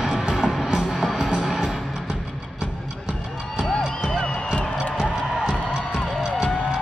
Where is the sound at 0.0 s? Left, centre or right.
Centre.